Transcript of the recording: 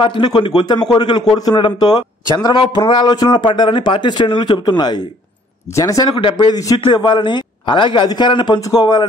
పార్టీని కొన్ని గొంతెమ్మ కోరికలు కోరుతుండటంతో చంద్రబాబు పునరాలోచనలో పడ్డారని పార్టీ శ్రేణులు చెబుతున్నాయి. జనసేనకు 75 సీట్లు ఇవ్వాలని, అలాగే అధికారాన్ని పంచుకోవాలని.